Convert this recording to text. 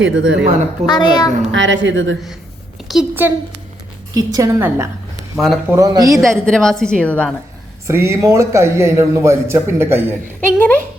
ചെയ്തത് അറിയോ? മനഃപൂർവ്വം കാട്ടിയാണോ? ആരാ ചെയ്തത്? കിച്ചൺ. കിച്ചൺ എന്നല്ല, മനഃപൂർവ്വം. ഈ ദരിദ്രവാസി ചെയ്തതാണ്. ശ്രീമോള് കൈ അതിന്റെ ഒന്ന് വലിച്ചപ്പോ എന്റെ കൈ തട്ടി. എങ്ങനെ?